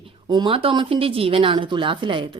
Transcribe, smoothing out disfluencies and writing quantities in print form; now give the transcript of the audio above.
ഉമാ തോമസിന്റെ ജീവനാണ് തുലാസിലായത്.